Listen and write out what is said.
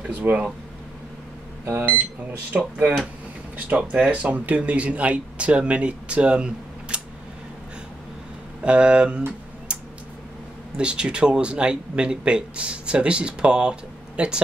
As well. I'm going to stop there. So I'm doing these in 8 minute. This tutorial's in 8-minute bits. So this is part. Let's